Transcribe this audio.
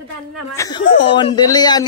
अनदोलै आं।